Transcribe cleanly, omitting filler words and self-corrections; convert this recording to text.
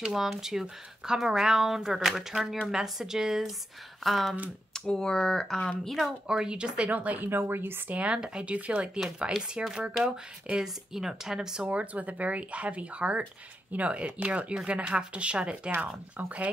Too long to come around or to return your messages, or, you know, or you just, they don't let you know where you stand. I do feel like the advice here, Virgo, is, you know, Ten of Swords with a very heavy heart, you know, you're going to have to shut it down. Okay.